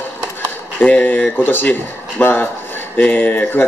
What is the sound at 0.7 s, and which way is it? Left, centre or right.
Speech, left.